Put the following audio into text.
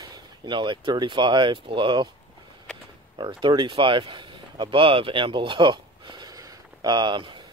You know, like 35 below or 35 above and below.